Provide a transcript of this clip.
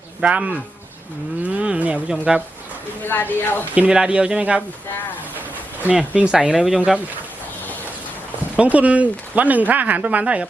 รำเนี่ยผู้ชมครับ กินเวลาเดียว กินเวลาเดียวใช่ไหมครับ จ้า เนี่ยวิ่งใส่เลยผู้ชมครับ ลงทุนวันหนึ่งค่าอาหารประมาณเท่าไหร่ครับ